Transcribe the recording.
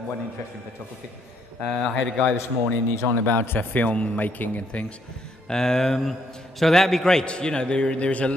One interest in photography. I had a guy this morning, he's on about film making and things. So that'd be great. You know, there's a